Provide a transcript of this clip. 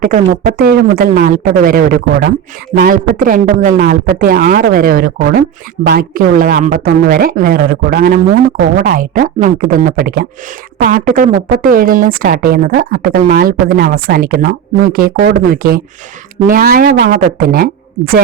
Article 37 മുതൽ 40 വരെ ഒരു കോഡും, 42 മുതൽ 46 വരെ ഒരു കോഡും, ബാക്കിയുള്ളത് 51 വരെ വേറൊരു കോഡും. അങ്ങനെ മൂന്ന് കോഡായിട്ട് നമുക്കിതൊന്ന് പഠിക്കാം. അപ്പൊ ആർട്ടിക്കിൾ 37-ൽ സ്റ്റാർട്ട് ചെയ്യുന്നത് ആർട്ടിക്കിൾ 40-ന് അവസാനിക്കുന്നു. നോക്കിയേ, കോഡ് നോക്കിയേ. ന്യായവാദത്തിന്.